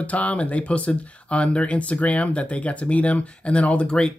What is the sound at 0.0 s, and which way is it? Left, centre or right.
Speech, left.